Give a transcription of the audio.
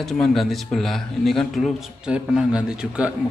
Cuman ganti sebelah. Ini kan dulu saya pernah ganti juga.